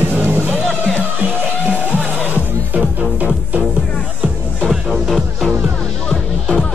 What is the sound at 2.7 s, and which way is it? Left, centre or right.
Music, right.